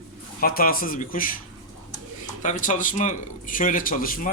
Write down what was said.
Hatasız bir kuş. Tabii çalışma şöyle çalışma.